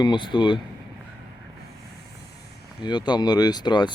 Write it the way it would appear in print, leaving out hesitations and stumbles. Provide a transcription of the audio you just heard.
Вимостили. І отам на реєстрацію.